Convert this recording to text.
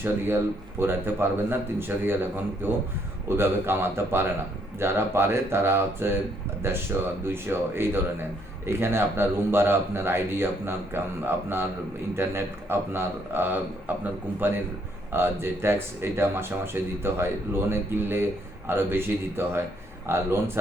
Real পোড়াতে পারবেন না। 300 রিয়াল এখন কেউ ওইভাবে কামাতে পারে না। যারা পারে তারা হচ্ছে 150, 200 এই ধরনের। এখানে আপনার রুম ভাড়া, আপনার আইডি, আপনার ইন্টারনেট, আপনার কোম্পানির যে ট্যাক্স, এটা মাসে মাসে দিতে হয়। লোনে কিনলে আরও বেশি দিতে হয়। আর লোন।